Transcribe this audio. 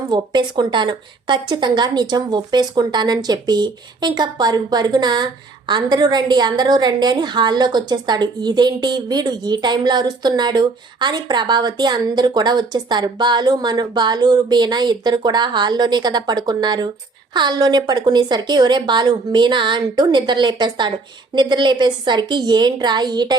ఒప్పేసుకుంటాను, ఖచ్చితంగా నిజం ఒప్పేసుకుంటానని చెప్పి ఇంకా పరుగు పరుగున అందరూ రండి అందరూ రండి అని హాల్లోకి వచ్చేస్తాడు. ఇదేంటి వీడు ఈ టైంలో అరుస్తున్నాడు అని ప్రభావతి అందరూ కూడా వచ్చేస్తారు. బాలు మీనా ఇద్దరు కూడా హాల్లోనే కదా పడుకున్నారు. హాల్లోనే పడుకునేసరికి ఒరే బాలు మీనా అంటూ నిద్ర లేపేస్తాడు. నిద్ర లేపేసేసరికి ఏంట్రా ఈ